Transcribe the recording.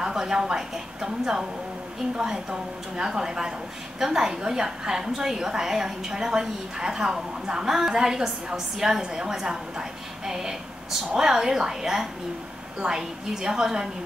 一個優惠嘅，咁就應該係到仲有一個禮拜到。咁但係如果有係啦，咁所以如果大家有興趣咧，可以睇一睇我個網站啦，或者喺呢個時候試啦。其實因為真係好抵，所有啲泥咧面泥要自己開水面。